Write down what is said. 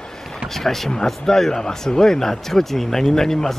しかし松平はすごいな、あっちこっちに何々松。